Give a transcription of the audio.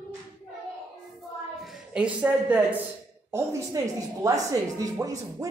And he said that all these things, these blessings, these ways of winning,